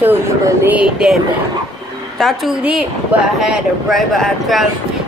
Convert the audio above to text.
You believed in me. Thought you did, but I had to break, but I tried.